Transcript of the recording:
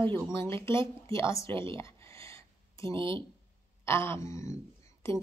อยู่เมืองเล็กๆที่ออสเตรเลีย ทีนี้ ถึง